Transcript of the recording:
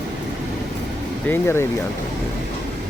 Danger ஏரியான் இருக்கு.